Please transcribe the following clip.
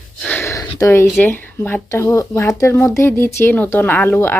তো এই যে ভাতের মধ্যেই দিচ্ছি নতুন আলু।